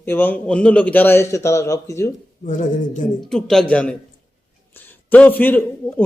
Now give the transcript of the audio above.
এবং অন্য লোক যারা এসছে তারা সব কিছু টুকটাক জানে। তো ফির।